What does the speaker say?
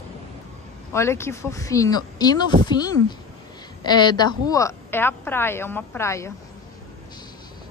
Olha que fofinho. E no fim da rua é a praia, é uma praia.